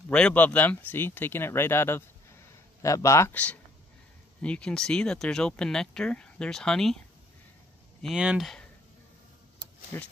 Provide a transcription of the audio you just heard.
Right above them, see, taking it right out of that box. And you can see that there's open nectar, there's honey, and there's